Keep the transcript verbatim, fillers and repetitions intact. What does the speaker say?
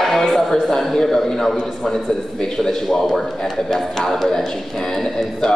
I know it's our first time here, but you know, we just wanted to just make sure that you all work at the best caliber that you can. And so.